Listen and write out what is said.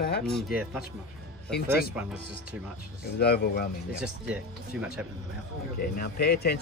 Perhaps? Yeah, much more. The first one was just too much. It was overwhelming. It's just, yeah, too much happening in the mouth. Okay, now pay attention.